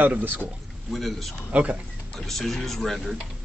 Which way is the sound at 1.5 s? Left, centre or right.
Right.